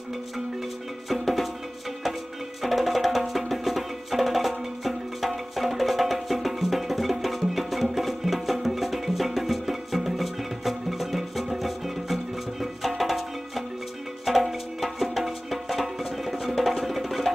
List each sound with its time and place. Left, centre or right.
1.0 s music: centre
2.6 s music: centre